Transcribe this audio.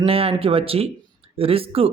నిర్ణయానికి వచ్చి రిస్క్.